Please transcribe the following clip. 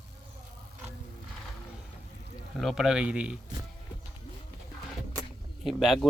లోపల ఇది ఈ బ్యాగ్.